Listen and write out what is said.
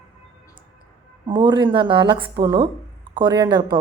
3ರಿಂದ 4 spoon coriander.